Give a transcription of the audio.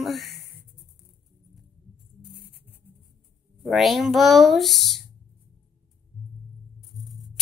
Rainbows.